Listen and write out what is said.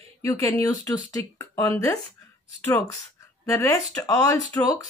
You can use to stick on this strokes. The rest all strokes.